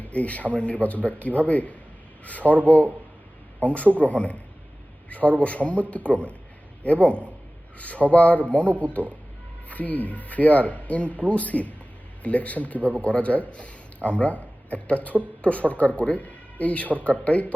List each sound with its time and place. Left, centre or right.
0.0 s speech: left